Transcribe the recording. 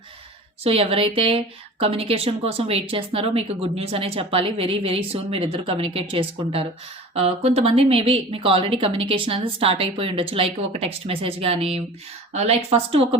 So ఎవరైతే communication కోసం wait చేస్తున్నారో మీకు గుడ్ న్యూస్ అనే చెప్పాలి. Very very soon మీరు ఇద్దరు కమ్యూనికేట్ చేసుకుంటారు. కొంతమంది మేబీ మీకు ఆల్రెడీ కమ్యూనికేషన్ అనేది స్టార్ట్ అయిపోయి ఉండొచ్చు. లైక్ ఒక టెక్స్ట్ మెసేజ్ కానీ, లైక్ ఫస్ట్ ఒక